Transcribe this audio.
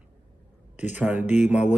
Just trying to dig my way.